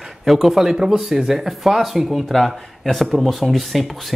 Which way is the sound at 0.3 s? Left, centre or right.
Centre.